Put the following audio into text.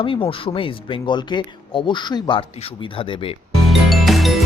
আগামী মরশুমে ইস্টবেঙ্গলকে অবশ্যই বাড়তি সুবিধা দেবে।